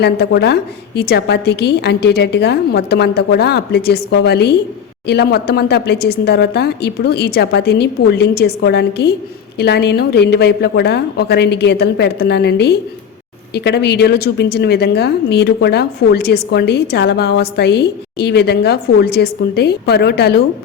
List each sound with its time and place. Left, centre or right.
0.0 s a woman's voice: left